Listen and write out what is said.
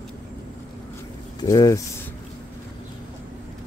This.